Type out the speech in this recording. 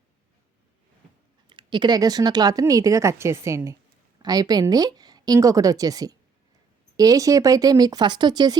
ఇక్కడ ఎగస్ట్రా ఉన్న క్లాత్ని నీట్గా కట్ చేసేయండి. అయిపోయింది. ఇంకొకటి వచ్చేసి ఏ షేప్ అయితే మీకు ఫస్ట్ వచ్చేసి.